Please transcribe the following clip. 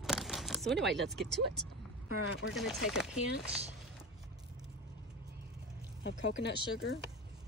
So anyway, let's get to it. All right, we're gonna take a pinch of coconut sugar.